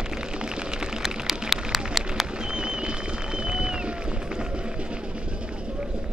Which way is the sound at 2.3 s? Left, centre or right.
Right.